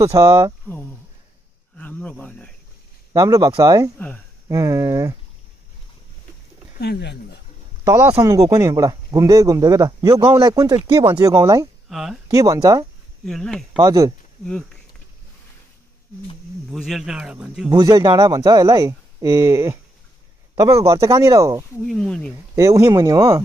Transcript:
छ? राम्रो भयो। राम्रो भएको छ है। ए। कहाँ जानुभयो? तलसम्म गएको नि बुढा, घुम्दै घुम्दै क्या त। यो गाउँलाई कुन चाहिँ के भन्छ यो गाउँलाई? के भन्छ? यसलाई? हजुर। यो भुजेल डाँडा भन्छ। भुजेल डाँडा भन्छ यसलाई? ए, तपाईँको घर चाहिँ कहाँनिर हो? उही मुनि हो। ए, उहीँ मुनि हो।